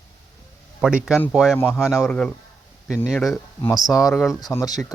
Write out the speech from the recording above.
പഠിക്കാൻ പോയ മഹാനവർകൾ പിന്നീട് മസാറുകൾ സന്ദർശിക്കാൻ.